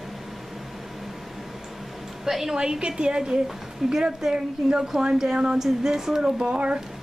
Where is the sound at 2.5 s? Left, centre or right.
Right.